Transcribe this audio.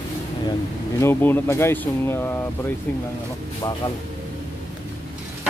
Ayan, binubunot na guys yung bracing ng bakal.